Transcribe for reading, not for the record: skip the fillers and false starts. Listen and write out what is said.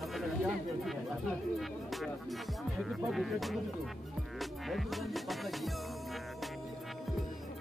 Itu bagus, itu begitu. Itu kan pas lagi.